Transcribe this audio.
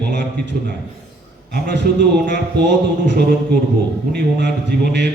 বলার কিছু নাই। আমরা শুধু ওনার পথ অনুসরণ করব। উনি ওনার জীবনের।